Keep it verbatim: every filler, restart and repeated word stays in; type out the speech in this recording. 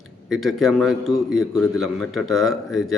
এটাকে আমরা একটু ইয়ে করে দিলাম, মেটাটা এই যে।